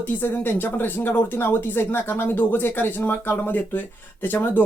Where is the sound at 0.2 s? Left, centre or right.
Left.